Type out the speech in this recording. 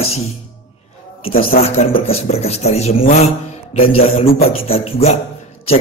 Kita serahkan berkas-berkas tadi semua, dan jangan lupa kita juga cek.